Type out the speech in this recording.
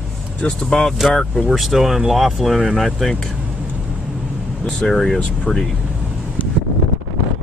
Just about dark, but we're still in Laughlin, and I think this area is pretty.